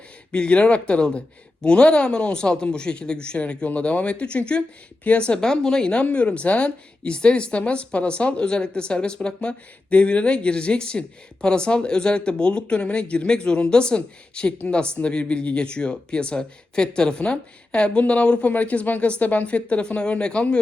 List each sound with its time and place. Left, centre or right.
0.3 s speech: left